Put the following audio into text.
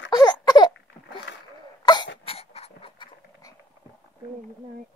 Good night.